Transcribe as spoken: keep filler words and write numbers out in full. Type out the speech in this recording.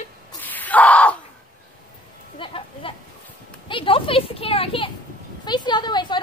Oh! Is that, is that? Hey, don't face the camera. I can't. Face the other way so I don't.